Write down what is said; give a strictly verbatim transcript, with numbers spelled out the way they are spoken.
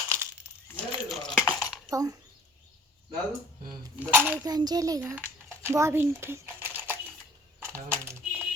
पाहू. दादू. लय गंजेले ग बॉबिन केस.